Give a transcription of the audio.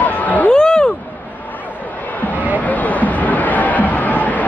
Woo!